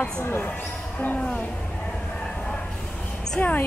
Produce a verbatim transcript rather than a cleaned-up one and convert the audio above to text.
子，真的，这样。